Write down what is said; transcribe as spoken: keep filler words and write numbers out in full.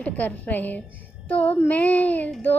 कर रहे हैं। तो मैं दो।